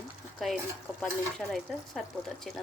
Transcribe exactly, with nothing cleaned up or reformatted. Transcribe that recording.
ఒక ఒక పది నిమిషాలు అయితే సరిపోతుంది చిన్న.